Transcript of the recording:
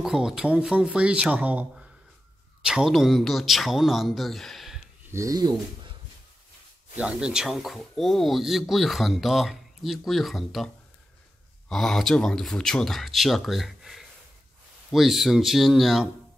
口通风非常好，朝东的、朝南的也有两边窗口。哦，衣柜很大，衣柜很大。啊，这房子不错的，지하거에卫生间呀。